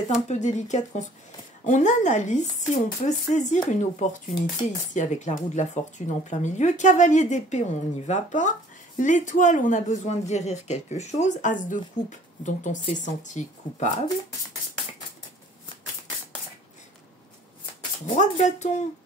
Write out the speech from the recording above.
Un peu délicate. On analyse si on peut saisir une opportunité ici avec la roue de la fortune en plein milieu. Cavalier d'épée, on n'y va pas. L'étoile, on a besoin de guérir quelque chose. As de coupe, dont on s'est senti coupable. Roi de bâton.